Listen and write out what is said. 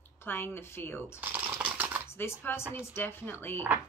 Playing the field. So this person is definitely